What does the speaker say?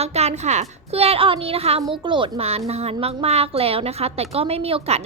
แล้วกันค่ะ คือ add-on นี้นะคะ มุกโหลดมานานมากๆแล้วนะคะ แต่ก็ไม่มีโอกาส